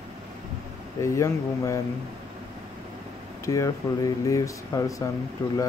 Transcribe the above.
A young woman tearfully leaves her son to